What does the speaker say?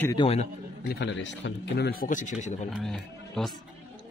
དེ་སྟོན་བ་ཡིན་ན་ཨ་ནི་ཕ་ལ་རེད། ཕ་ལ་ཀེ་མ་ར་མེན་ཕོ་ཀ་སི་ཞིག་བྱེད་རོགས་བྱེད་ད་ཕ་ལ། ལོས།